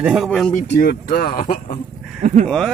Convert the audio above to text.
Aku pengen video tok. Wah.